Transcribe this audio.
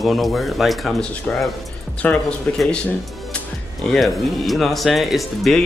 Go nowhere. Like, comment, subscribe, turn on post notification. And yeah, we, you know what I'm saying? It's the billion.